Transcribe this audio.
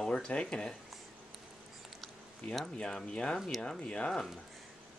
We're taking it. Yum, yum, yum, yum, yum.